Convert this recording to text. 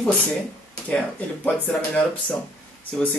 Você quer, ele pode ser a melhor opção. Se você